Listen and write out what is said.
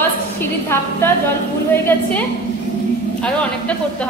সিঁড়ির ধাপটা জল ফুল হয়ে গেছে, আরো অনেকটা করতে হবে।